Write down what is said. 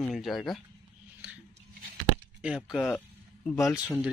मिल जाएगा। ये आपका बाल सुंदरी।